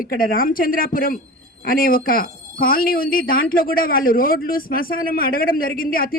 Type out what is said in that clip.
ఇక్కడ రామచంద్రాపురం అనే ఒక కాలనీ ఉంది, దాంట్లో కూడా వాళ్ళు రోడ్లు, శ్మశానం అడగడం జరిగింది. అతి